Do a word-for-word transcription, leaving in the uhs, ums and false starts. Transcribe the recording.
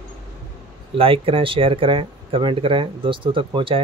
Like करें, share करें, comment करें, दोस्तों तक पहुंचाएं।